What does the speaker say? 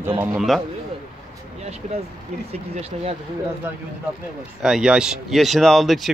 O zaman bunda. Yaş biraz 7-8 yaşına geldi. Bu biraz daha gövdeni atmaya başlıyor. Yani yaşını aldıkça.